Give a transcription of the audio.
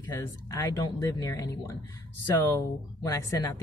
Because I don't live near anyone. So when I send out the